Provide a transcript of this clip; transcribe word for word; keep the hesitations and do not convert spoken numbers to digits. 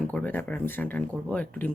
করবে, তারপর আমি স্নান টান করবো, একটু ডিম।